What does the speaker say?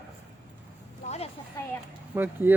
ร้อยแบบแสบ เมื่อกี้